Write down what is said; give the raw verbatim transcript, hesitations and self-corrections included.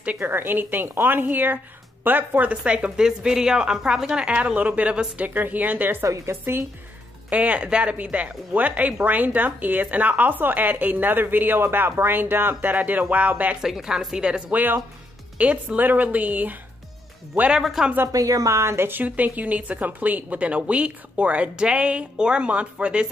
Sticker or anything on here, but for the sake of this video, I'm probably gonna add a little bit of a sticker here and there so you can see, and that'll be that. What a brain dump is. And I'll also add another video about brain dump that I did a while back so you can kind of see that as well. It's literally whatever comes up in your mind that you think you need to complete within a week or a day or a month. For this